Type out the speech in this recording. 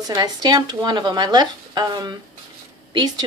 And I stamped one of them. I left these two.